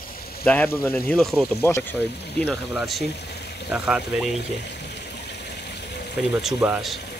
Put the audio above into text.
Daar hebben we een hele grote bos. Ik zal je die nog even laten zien. Daar gaat er weer eentje van die Matsuba's.